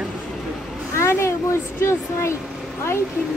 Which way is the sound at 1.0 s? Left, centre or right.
Left.